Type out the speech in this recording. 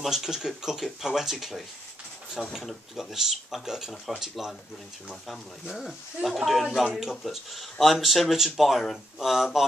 Almost cook it poetically. So I've kind of got this. I've got a kind of poetic line running through my family. Yeah. I can do it in rhyme couplets. I'm Sir Richard Byron.